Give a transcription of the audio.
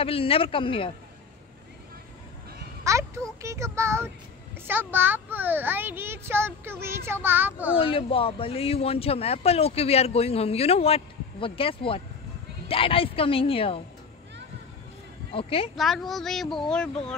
I will never come here. I'm talking about some apple. I need some to eat some apple. Oh, Baba, you want some apple? Okay, we are going home. You know what? Well, guess what? Dada is coming here. Okay? That will be more boring.